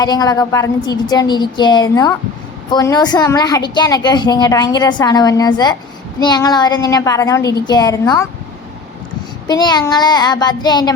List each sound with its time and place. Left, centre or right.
0.0 s a woman's voice: centre
9.5 s a woman's voice: centre